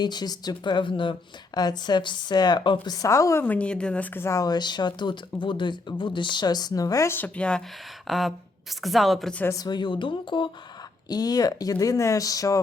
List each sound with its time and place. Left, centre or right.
0.0 s speech: left
1.5 s speech: left
2.8 s a woman's voice: left
3.4 s a woman's voice: centre
4.1 s speech: left
4.4 s speech: left
7.3 s a woman's voice: centre
8.0 s a sound: centre
8.8 s a woman's voice: centre
9.6 s speech: left
11.1 s speech: left